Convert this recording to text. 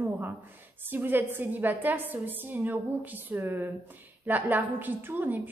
Hein. Si vous êtes célibataire, c'est aussi une roue qui se... La roue qui tourne et